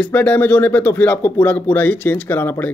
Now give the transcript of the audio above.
Display damage होने पे तो फिर आपको पूरा का पूरा ही चेंज कराना पड़ेगा।